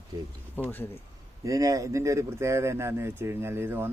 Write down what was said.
ചെയ്തിരിക്കുന്നത്. ഓ ശരി. ഇതിന്റെ ഒരു പ്രത്യേകത എന്നാന്ന് വെച്ച് കഴിഞ്ഞാൽ ഇത്.